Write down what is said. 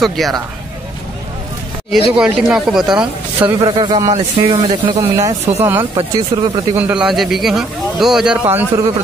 111। ये जो क्वालिटी मैं आपको बता रहा हूँ सभी प्रकार का माल इसमें भी हमें देखने को मिला है। सूखा माल 2500 रुपये प्रति क्विंटल आज बिके हैं, 2500 रुपये।